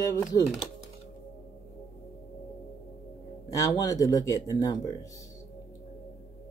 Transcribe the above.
Whoever's who. Now I wanted to look at the numbers.